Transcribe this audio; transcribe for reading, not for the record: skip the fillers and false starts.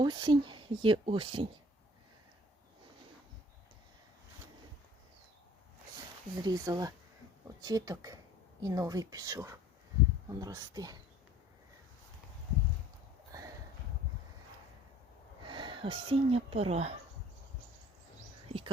Осінь є осінь. Зрізала очіток і новий пішов. Он рости. Осіння пора. І